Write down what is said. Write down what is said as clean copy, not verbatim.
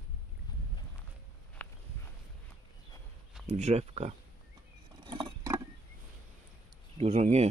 Drzewka. Dużo nie.